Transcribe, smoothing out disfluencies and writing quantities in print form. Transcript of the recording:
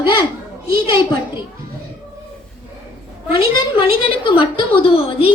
ஈகை பற்றி. மனிதன் மனிதனுக்கு மட்டும் உதவுவது.